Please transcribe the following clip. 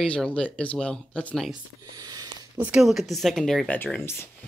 Are lit as well. That's nice. Let's go look at the secondary bedrooms.